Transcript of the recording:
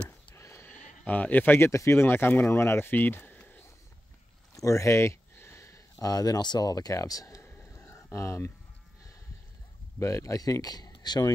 If I get the feeling like I'm going to run out of feed or hay, then I'll sell all the calves. But I think showing